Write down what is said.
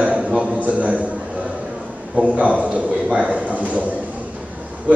文化部正在公告这个委外的当中。未